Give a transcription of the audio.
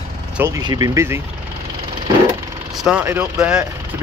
Told you she'd been busy. Started up there. To be